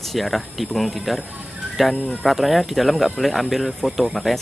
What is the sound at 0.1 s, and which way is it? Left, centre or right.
Speech, centre.